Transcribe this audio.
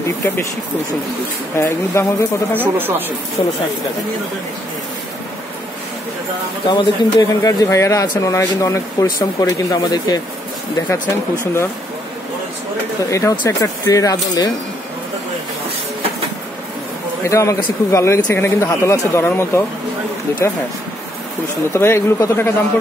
ডিপটা বেশি, খুব সুন্দর। হ্যাঁ, এগুলোর দাম হবে কত টাকা? 1680। 1680 টাকা। তো আমাদের কিন্তু এখানকার যে ভাইয়ারা আছেন ওনারা কিন্তু অনেক পরিশ্রম করে কিন্তু আমাদেরকে দেখাচ্ছেন, খুব সুন্দর। তো এটা হচ্ছে একটা ট্রের আদলে, এটাও আমার কাছে খুব ভালো লেগেছে। এখানে কিন্তু হাতল আছে ধরার মতো দুইটা, হ্যাঁ খুব সুন্দর। তবে এগুলো কত টাকা দাম পড়বে?